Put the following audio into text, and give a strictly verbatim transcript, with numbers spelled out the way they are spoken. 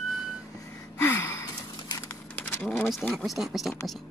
What's that? What's that? What's that? What's that?